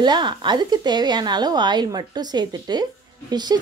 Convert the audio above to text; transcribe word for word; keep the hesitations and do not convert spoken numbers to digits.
இல்லை அதுக்கு தேவையான அளவு ஆயில் மட்டும் சேர்த்துட்டு ஃபிஷ்ஷு.